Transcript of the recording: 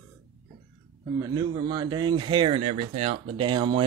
I maneuver my dang hair and everything out the damn way.